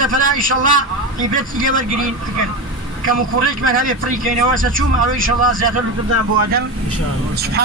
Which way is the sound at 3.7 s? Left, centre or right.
Right.